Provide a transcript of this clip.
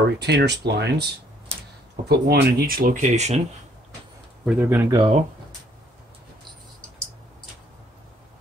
Retainer splines. I'll put one in each location where they're going to go.